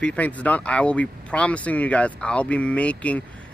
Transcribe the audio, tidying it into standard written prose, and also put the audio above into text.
Speedpaint is done, I will be promising you guys I'll be making